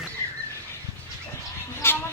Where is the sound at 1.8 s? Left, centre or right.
Left.